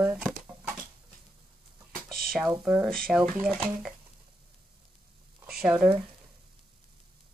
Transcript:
Shelby, I think. Shelter.